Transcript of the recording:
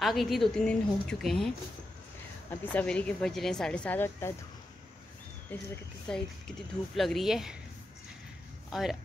आ गई थी, 2-3 दिन हो चुके हैं। अभी सवेरे के बज रहे हैं 7:30 और इतना धूप, जैसे कितनी धूप लग रही है। और।